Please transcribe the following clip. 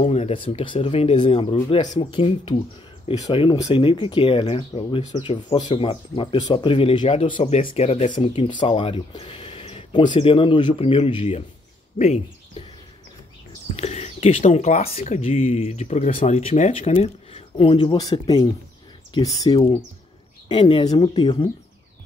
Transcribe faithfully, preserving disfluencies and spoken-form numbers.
Né? Décimo terceiro vem em dezembro. O décimo quinto, isso aí eu não sei nem o que que é, né? Talvez se eu fosse uma, uma pessoa privilegiada, eu soubesse que era décimo quinto salário. Considerando hoje o primeiro dia. Bem, questão clássica de, de progressão aritmética, né? Onde você tem que seu enésimo termo